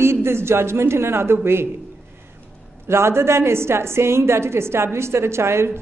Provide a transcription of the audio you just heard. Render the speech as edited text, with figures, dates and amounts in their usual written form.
Read this judgment in another way. Rather than saying that it established that a child